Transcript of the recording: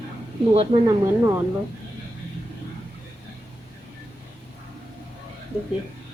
หนวดมันน่ะเหมือนหนอนเลย ดูสิ